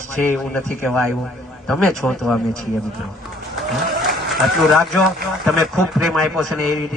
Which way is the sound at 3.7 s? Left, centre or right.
Centre.